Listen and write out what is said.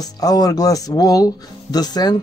Hourglass wall, the sand.